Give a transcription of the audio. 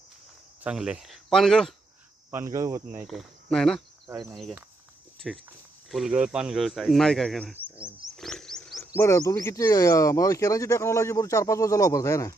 चांगले. पानगळ? पानगळ होत नाही काय. नाही ना? काय नाही काय. ठीक. फुलगळ पानगळ काय? नाही, काय काय नाही. बरं, तुम्ही किती मला किराणची टेक्नॉलॉजी बरोबर 4-5 वर्ष वापरताय ना?